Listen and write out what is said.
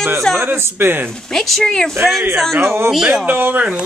Let it spin. Make sure your friend's on the wheel. Bend over and